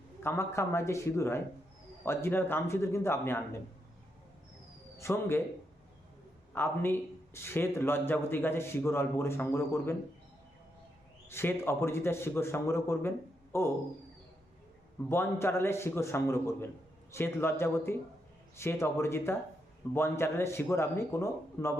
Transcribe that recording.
কামাখ্যা মায়ের যে সিঁদুর হয়, অরিজিনাল কাম সিঁদুর কিন্তু আপনি আনবেন। সঙ্গে আপনি শ্বেত লজ্জাবতী গাছের শিকড় অল্প করে সংগ্রহ করবেন, শ্বেত অপরাজিতার শিকড় সংগ্রহ করবেন ও বনচাঁড়ালের শিকড় সংগ্রহ করবেন। শ্বেত লজ্জাবতী, শ্বেত অপরাজিতা, বনচাঁড়ালের শিকড় আপনি কোনো নব